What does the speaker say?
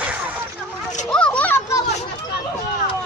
Ого!